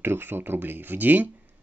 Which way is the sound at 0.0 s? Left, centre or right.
Right.